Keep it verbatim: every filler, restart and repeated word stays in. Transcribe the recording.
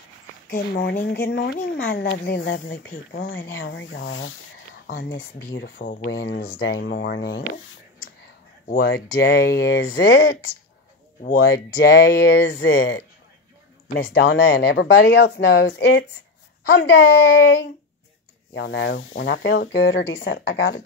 Good morning, good morning, my lovely, lovely people, and how are y'all on this beautiful Wednesday morning? What day is it? What day is it? Miss Donna and everybody else knows it's hump day. Y'all know when I feel good or decent, I gotta